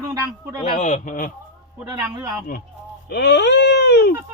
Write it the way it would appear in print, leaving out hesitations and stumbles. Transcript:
ดังๆพูดดัง เออเออ ๆพูดดังๆพี่เปา เออ